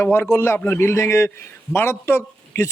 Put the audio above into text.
ব্যবহার করলে আপনার বিল্ডিংয়ে মারাত্মক কিছু।